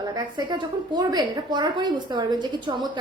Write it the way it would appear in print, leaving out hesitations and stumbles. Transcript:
Back সাইডটা যখন পরবেন, এটা পরার পরেই বুঝতে পারবেন যে কি চমৎকার।